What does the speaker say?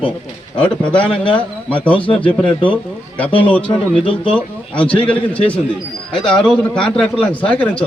కాబట్టి ప్రధానంగా మా కౌన్సిలర్ చెప్పినట్టు గతంలో వచ్చినటువంటి నిధులతో ఆమె చేయగలిగింది చేసింది. అయితే ఆ రోజున కాంట్రాక్టర్లు నాకు సహకరించాలి.